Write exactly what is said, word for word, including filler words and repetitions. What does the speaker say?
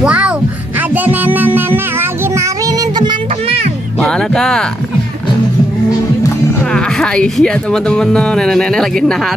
Wow, ada nenek-nenek lagi nari nih teman-teman. Mana kak? Ah, iya teman-teman, nenek-nenek lagi nari.